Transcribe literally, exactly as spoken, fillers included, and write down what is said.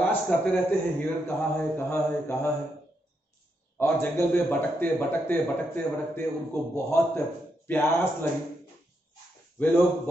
तलाश करते रहते हैं, हिरन कहाँ है, कहाँ है, कहाँ है। और जंगल में भटकते भटकते भटकते भटकते उनको बहुत प्यास लगी। वे लोग।